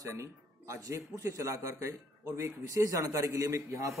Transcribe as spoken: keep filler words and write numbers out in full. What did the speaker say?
सैनी आज जयपुर से चला करके और वे एक विशेष जानकारी के लिए मैं यहाँ।